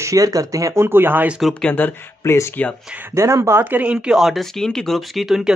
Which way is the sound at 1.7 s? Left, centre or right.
Left.